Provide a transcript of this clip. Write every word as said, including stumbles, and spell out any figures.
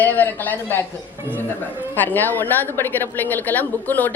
வேற வேற colour bag பாருங்க. ஒன்னாவது படிக்கிற பிள்ளைங்களுக்கெல்லாம் புக்கு நோட்டு.